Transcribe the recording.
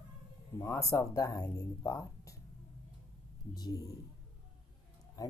Mass of the hanging part G and